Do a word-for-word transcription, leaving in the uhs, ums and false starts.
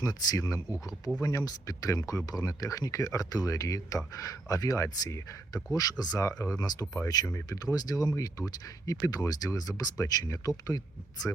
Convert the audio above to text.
Повноцінним угрупованням з підтримкою бронетехніки, артилерії та авіації. Також за е, наступаючими підрозділами йдуть і підрозділи забезпечення, тобто це.